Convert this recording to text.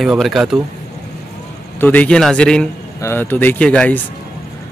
वबरकातुहू। तो देखिए नाज़रीन, तो देखिए गाइस,